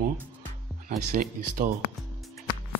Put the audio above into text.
And I say install.